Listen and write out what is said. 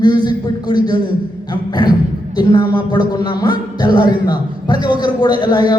Music పెట్టుకుని తిన్నామా, పడుకున్నామా, తెల్లారిందా. ప్రతి ఒక్కరు కూడా ఎలాగే.